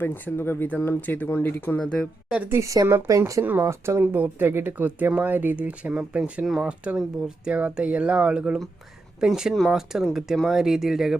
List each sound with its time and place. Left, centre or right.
0.0 s speech: left
2.5 s speech: right
3.4 s speech: right
3.7 s speech: right
4.0 s speech: right
6.4 s speech: centre
6.7 s speech: centre